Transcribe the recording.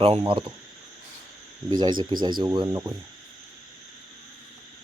Round मारतो. भिजायचं फिजायचं उभं नको आहे.